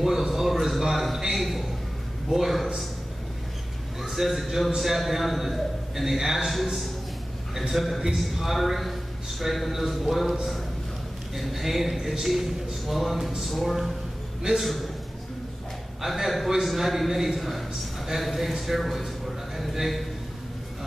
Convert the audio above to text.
Boils all over his body, painful boils. And it says that Job sat down in the ashes and took a piece of pottery, scraping those boils in pain and itchy, swollen and sore, miserable. I've had poison ivy many times. I've had to take steroids for it. I've had to take